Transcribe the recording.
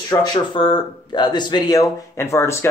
Structure for this video and for our discussion.